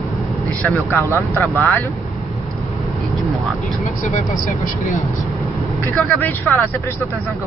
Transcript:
Deixar meu carro lá no trabalho e de moto. E como é que você vai passear com as crianças? O que que eu acabei de falar? Você prestou atenção que eu